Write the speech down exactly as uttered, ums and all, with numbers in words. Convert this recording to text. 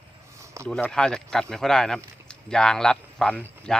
ดูแล้วท่าจะกัดไม่ค่อยได้นะครับ ยางรัดฟันยาง